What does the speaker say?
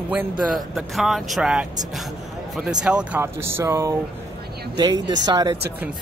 Win the contract for this helicopter, so they decided to